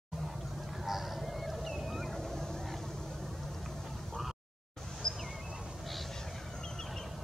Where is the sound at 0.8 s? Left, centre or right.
Centre.